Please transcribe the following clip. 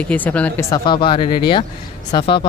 দেখিয়েছি আপনাদেরকে সাফা পাহাড়ের এরিয়া। সাফা।